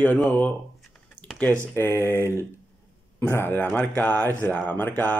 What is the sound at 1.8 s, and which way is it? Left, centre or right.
Speech, left.